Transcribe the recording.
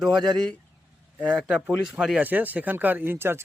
দোহাজারি একটা পুলিশ ফাঁড়ি আছে, সেখানকার ইনচার্জ।